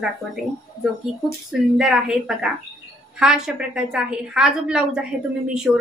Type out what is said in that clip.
दाखवते, जो की खूप सुंदर आहे. बघा, हा अशा प्रकारचा आहे. हा जो ब्लाऊज आहे तुम्ही मीशोवर.